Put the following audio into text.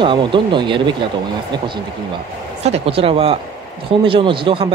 はもうどんどんやるべきだと思いますね、個人的には。さて、こちらはホーム上の自動販売。